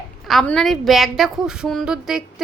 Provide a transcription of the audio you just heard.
আপনার এই ব্যাগটা খুব সুন্দর দেখতে।